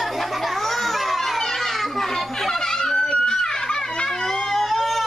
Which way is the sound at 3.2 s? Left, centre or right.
Centre.